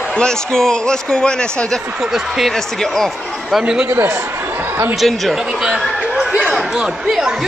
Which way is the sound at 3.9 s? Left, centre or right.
Right.